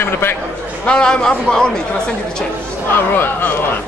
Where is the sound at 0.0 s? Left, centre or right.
Left.